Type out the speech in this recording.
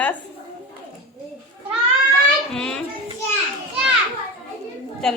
3.